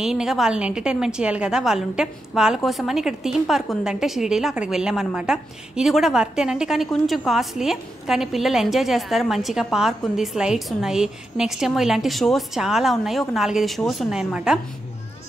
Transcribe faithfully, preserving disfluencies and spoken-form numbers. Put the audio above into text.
మెయిన్గా వాళ్ళని ఎంటర్టైన్మెంట్ చేయాలి కదా వాళ్ళు ఉంటే, వాళ్ళ కోసమని ఇక్కడ థీమ్ పార్క్ ఉందంటే షిరిడీలో, అక్కడికి వెళ్ళామన్నమాట. ఇది కూడా వర్తేనండి, కానీ కొంచెం కాస్ట్లీ, కానీ పిల్లలు ఎంజాయ్ చేస్తారు మంచిగా. పార్క్ ఉంది, స్లైడ్స్ ఉన్నాయి, నెక్స్ట్ ఏమో ఇలాంటి షోస్ చాలా ఉన్నాయి, ఒక నాలుగైదు షోస్ ఉన్నాయన్నమాట.